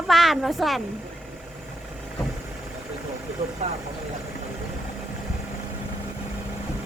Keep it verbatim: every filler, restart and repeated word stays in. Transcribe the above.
บ้านมาสั่น ไปส่งไปส่งป้าเขาไม่ได้